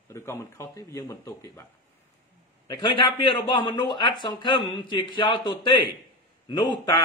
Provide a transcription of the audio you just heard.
ឬក៏មិនខុសទេយើងបន្ទោសគេបាទតែឃើញថាពាក្យរបស់មនុស្សឥតសង្ឃឹមជាខ្យល់ទទេនោះតា។